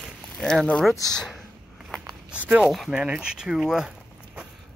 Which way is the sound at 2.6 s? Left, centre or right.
Centre.